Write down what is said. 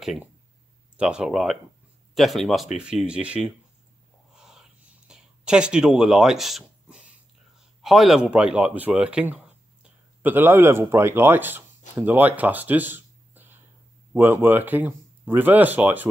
So I thought, right, definitely must be a fuse issue. Tested all the lights. High level brake light was working, but the low level brake lights and the light clusters weren't working. Reverse lights